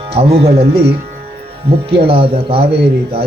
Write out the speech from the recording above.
ಅವುಗಳಲ್ಲಿ ಮುಖ್ಯಳಾದ ಕಾವೇರಿ ತಾಯಿ.